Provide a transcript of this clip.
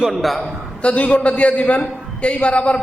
ঘন্টা, তো 2 ঘন্টা দিয়ে দিবেন। এইবার আবার।